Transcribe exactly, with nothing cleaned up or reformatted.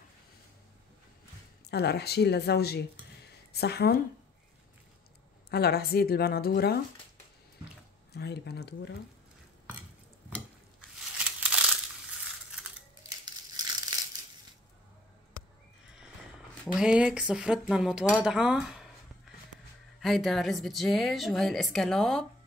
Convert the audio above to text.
هلا رح شيل لزوجي صحن. هلا رح زيد البندورة، هاي البندورة. وهيك سفرتنا المتواضعة. هيدا رز بدجاج وهي الاسكالوب.